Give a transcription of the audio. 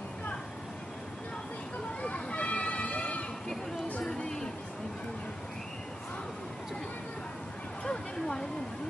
結構練習でいい。今日でもあれだよね。